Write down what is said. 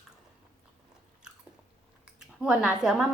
งวดหน้าเสียมา